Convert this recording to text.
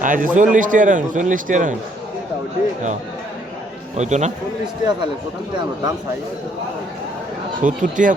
আজ 40 টাকা রাখুন, 40 টাকা রাখুন। হ্যাঁ, ওই তো না? 40 টাকা তাহলে 70 টাকা দাম চাই। 70 টাকা।